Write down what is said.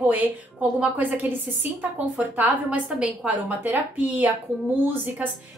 Roer, com alguma coisa que ele se sinta confortável, mas também com aromaterapia, com músicas.